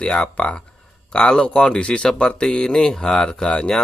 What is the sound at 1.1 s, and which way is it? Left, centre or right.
Speech, left.